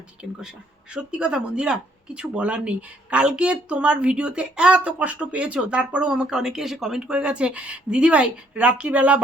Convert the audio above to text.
Chicken কষা। সত্যি কথা মন্দিরা, কিছু বলার নেই। কালকে তোমার ভিডিওতে এত কষ্ট পেয়েছো, তারপরেও আমাকে অনেকে এসে কমেন্ট করে গেছে, দিদিভাই রাত্রিবেলা।